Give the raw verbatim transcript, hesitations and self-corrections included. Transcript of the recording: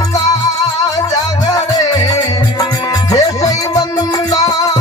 जागा रे, जैसे ही बंदा।